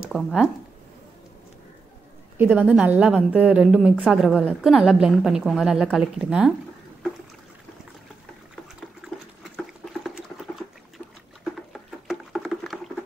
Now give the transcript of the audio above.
இதை வந்து நல்லா வந்து ரெண்டும் மிக்ஸ் ஆகிற அளவுக்கு நல்லா பிளெண்ட் பண்ணிக்கோங்க, நல்லா கலக்கிடுங்க.